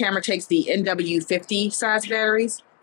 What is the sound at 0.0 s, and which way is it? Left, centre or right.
Speech, centre.